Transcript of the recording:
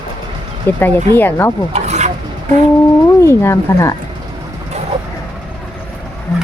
ເປັນตาอยากเลี้ยงเนาะพู้น โอ้ย งามขนาด